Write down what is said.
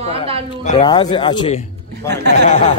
Gracias, achi.